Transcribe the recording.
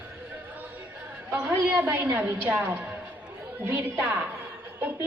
અહલ્યાબાઈના વિચાર, વીરતા.